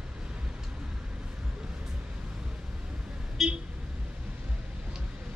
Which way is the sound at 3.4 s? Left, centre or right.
Centre.